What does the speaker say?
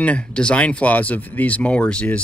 Design flaws of these mowers is